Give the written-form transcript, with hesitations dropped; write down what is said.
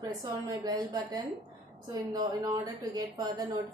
Press on my bell button so in order to get further notifications.